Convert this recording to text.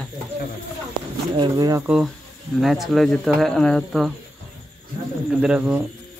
ᱵᱚᱭᱦᱟ ᱠᱚ, ᱢᱮᱪ ᱠᱷᱮᱞᱳ ᱡᱚᱛᱚ ᱦᱮᱡ ᱠᱟᱱᱟ, ᱡᱚᱛᱚ ᱜᱤᱫᱽᱨᱟᱹ ᱠᱚ᱾